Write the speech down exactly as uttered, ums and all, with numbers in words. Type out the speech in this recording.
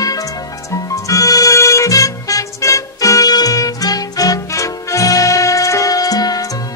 (no speech)